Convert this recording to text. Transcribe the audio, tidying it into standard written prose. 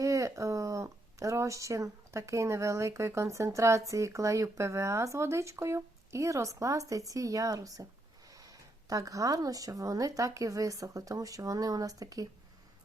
І розчин такий невеликої концентрації клею ПВА з водичкою і розкласти ці яруси. Так гарно, щоб вони так і висохли, тому що вони у нас такі.